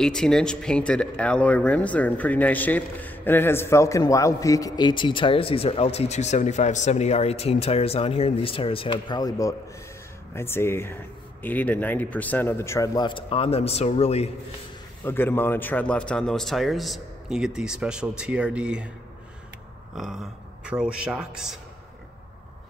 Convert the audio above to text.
18-inch painted alloy rims. They're in pretty nice shape. And it has Falken Wildpeak AT tires. These are LT275 70R18 tires on here, and these tires have probably about, I'd say, 80 to 90% of the tread left on them. So really a good amount of tread left on those tires. You get the special TRD Pro shocks.